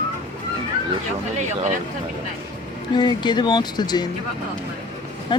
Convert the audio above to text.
Yok hele yok hele tutabilmez. Yox, gedib onu tutacaq indi. Bakalım.